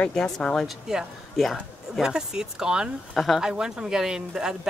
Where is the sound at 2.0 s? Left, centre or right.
Centre.